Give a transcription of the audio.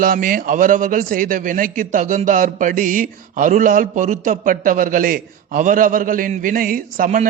எல்லாமே அவரவர்கள் செய்த வினைக்கு தகுந்தாற்படி அருளால் பொருத்தப்பட்டவர்களே. அவரவர்களின் வினை சமண.